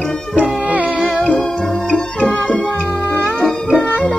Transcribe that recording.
แววความหวาน